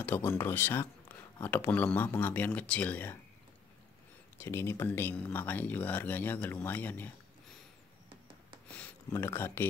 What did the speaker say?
Ataupun rusak ataupun lemah, pengapian kecil ya. Jadi ini penting, makanya juga harganya agak lumayan ya, mendekati.